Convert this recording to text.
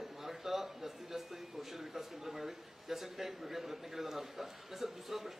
महाराष्ट्राला जास्तीत जास्त ही कौशल्य विकास केंद्र मिळावी यासाठी काही वेगळे प्रयत्न केले जाणार आहेत का? आणि सर, दुसरा प्रश्न.